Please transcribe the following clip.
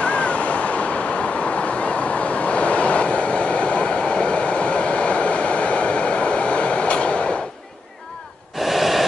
(no speech)